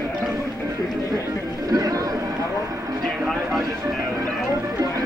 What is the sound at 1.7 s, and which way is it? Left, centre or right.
Speech, right.